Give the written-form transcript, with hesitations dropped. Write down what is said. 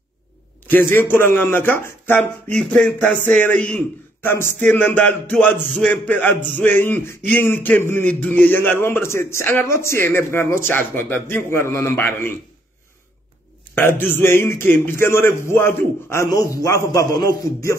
Ke zegny koragna aminaka tamy i pénitentiaire igny, tamy Siteny nandalo teo adjoint igny nikembiny ny donia i agnaranao mbola tsy agnaranao tsy hainay baka agnaranao tsy azoko adinoko agnaranao nambarany igny. Adjoint igny nikemby izy ke anao raiky voavy io, anao voavy fa vavanao fodia.